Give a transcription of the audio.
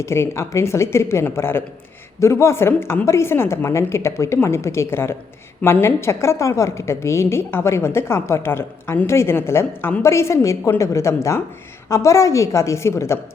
அப்படின்னு சொல்லி திருப்பி அனுப்புகிறாரு. துர்வாசரும் அம்பரீசன் அந்த மன்னன் கிட்ட போயிட்டு மன்னிப்பு கேட்குறாரு. மன்னன் சக்கரத்தாழ்வார்கிட்ட வேண்டி அவரை வந்து காப்பாற்றாரு. அன்றைய தினத்தில் அம்பரீசன் மேற்கொண்ட விரதம் தான் அபரா ஏகாதசி விரதம்.